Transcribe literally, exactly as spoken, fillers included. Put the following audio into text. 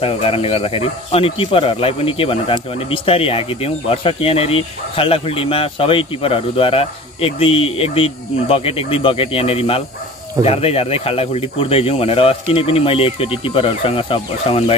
कारणले गर्दाखेरि अनि टिपरहरूलाई पनि के भन्न चाहन्छु भने बिस्तारै हाँकिदिउँ। भर्सक यहाँनिर खाल्डाखुल्डीमा सबै टिपरहरूद्वारा एक दुई एक दुई बकेट एक दुई बकेट यहाँनिर माल झार्दै झार्दै खाल्डाखुल्डी पुर्दै जाउँ भनेर अस्ति नै पनि मैले एकचोटि टिपरहरूसँग समन्वय।